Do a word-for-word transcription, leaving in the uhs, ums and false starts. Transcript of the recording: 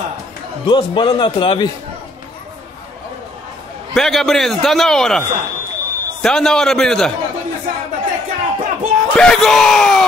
Duas bolas na trave. Pega, Brenda, tá na hora. Tá na hora, Brenda. Pegou!